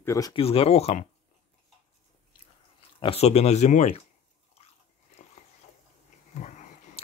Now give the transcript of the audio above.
Пирожки с горохом. Особенно зимой.